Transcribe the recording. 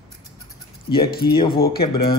E aqui eu vou quebrando.